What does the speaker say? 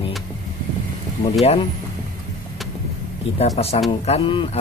Kemudian kita pasangkan